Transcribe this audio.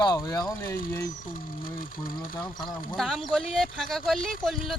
এখন এই কলমিলতা এখন খারাপ। দাম গলিয়ে ফাঁকা করলি কলমিলতা।